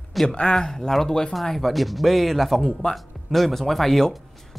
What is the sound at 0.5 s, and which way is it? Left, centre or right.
Speech, centre.